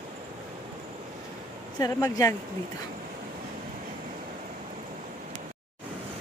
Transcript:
Sarap mag-jogging dito.